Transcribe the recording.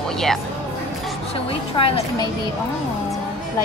Yeah. Should we try like maybe, oh, like.